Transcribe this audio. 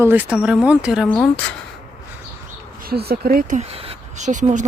Колись там ремонт і ремонт. Щось закрите, щось можна.